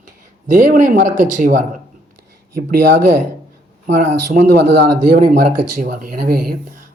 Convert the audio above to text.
தேவனை மறக்கச் செய்வார்கள். இப்படியாக சுமந்து வந்ததான தேவனை மறக்கச் செய்வார்கள். எனவே.